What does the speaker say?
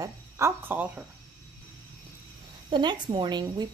I'll call her. The next morning, we